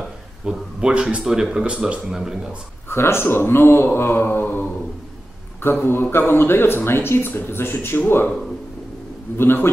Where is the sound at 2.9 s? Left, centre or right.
Left.